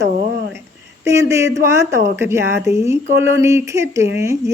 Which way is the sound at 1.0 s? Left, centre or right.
Centre.